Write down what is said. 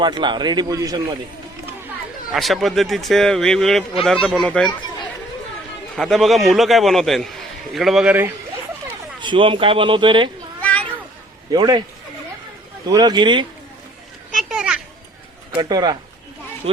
वाटला ready position मध्ये. अशा पद्धतीचे वेगवेगळे पदार्थ बनवत आहेत. आता बघा मुलं काय बनवत आहेत. इकडे बघा रे. शिवम काय बनवतोय रे? एवढे तुर गिरी. कटोरा. कटोरा.